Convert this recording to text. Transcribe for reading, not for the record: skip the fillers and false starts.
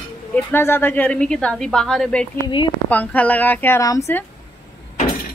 इतना ज़्यादा गर्मी की दादी बाहर बैठी हुई पंखा लगा के आराम से।